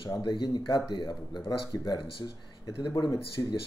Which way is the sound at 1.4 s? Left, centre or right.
Left.